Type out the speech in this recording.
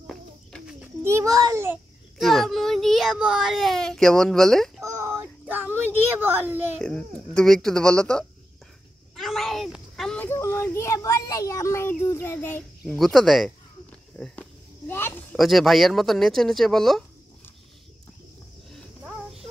দি বলে। কি বলে? টমু দিয়ে বলে। কেমন বলে? ও টমু দিয়ে বলে। তুমি একটু বলো তো। আমার তোমার দিয়ে বললে আমার দুটো দেয়। গুতা দেয়? দেখ। ওই যে ভাইয়ার মতো নেচে নেচে বলো।